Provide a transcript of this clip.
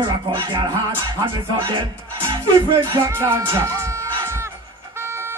Rock out girl heart and mess up them. Different jack dancer.